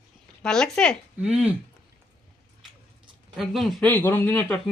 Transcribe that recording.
ভাল লাগছে? একদম সেই গরম দিনের চাটনি।